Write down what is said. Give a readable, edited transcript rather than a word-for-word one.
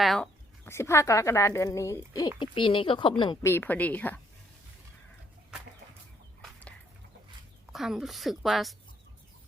แล้ว15 กรกฎาคมเดือนนี้ปีนี้ก็ครบ1 ปีพอดีค่ะ ความรู้สึกว่า